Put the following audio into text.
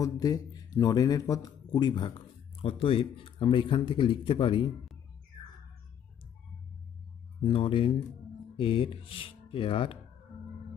মধ্যে নরেনের কত? 20 ভাগ। অতএব আমরা এখান থেকে লিখতে পারি নরেন এর শেয়ার।